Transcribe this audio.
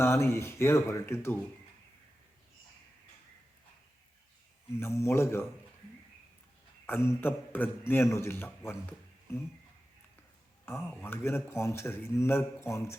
ನಾನು ಹೇಳಿ ಹೊರಟಿದ್ದು, ನಮ್ಮೊಳಗೆ ಅಂತಃಪ್ರಜ್ಞೆ ಅನ್ನೋದಿಲ್ಲ ಒಂದು. ಆ ಒಳಗಿನ ಕಾನ್ಸಿಯಸ್, ಇನ್ನರ್.